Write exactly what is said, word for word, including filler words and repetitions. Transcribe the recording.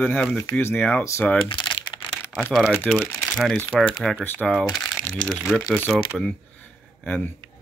Than having the fuse on the outside, I thought I'd do it Chinese firecracker style. And you just rip this open and